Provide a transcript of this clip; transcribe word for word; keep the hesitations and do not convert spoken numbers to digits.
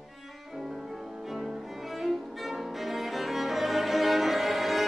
(no speech)